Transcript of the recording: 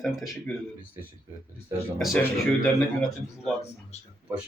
Teşekkür ederim. Biz teşekkür ederiz. Her zaman Esenli Köyü Dernek Yönetim Kurulu adına.